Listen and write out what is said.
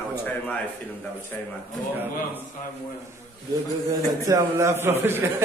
Очай ма филм да очай ма. Биё, биё, биё, тиам лаф.